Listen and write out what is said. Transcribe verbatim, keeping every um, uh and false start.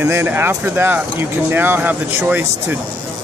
And then after that, you can now have the choice to